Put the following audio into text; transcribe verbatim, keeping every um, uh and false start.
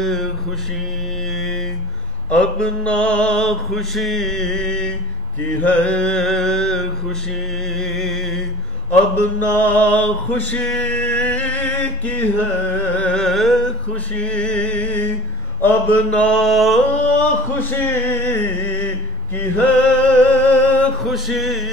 खुशी, अब ना खुशी की है खुशी, अब ना खुशी की है खुशी, अब ना खुशी की है खुशी।